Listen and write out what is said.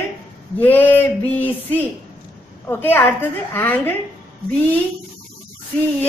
ABC. Okay, அடுத்தது angle BCA.